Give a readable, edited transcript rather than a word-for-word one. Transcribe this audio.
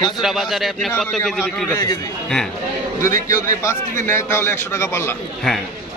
খুচরা বাজারে আপনি কত কেজি বিক্রি করতেছেন? হ্যাঁ, যদি কেউ 5 কেজি নেয় তাহলে 100 টাকা পাল্লা। হ্যাঁ।